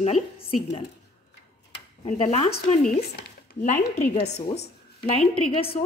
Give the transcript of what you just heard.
Signal. And the last one is line trigger source. Line trigger source.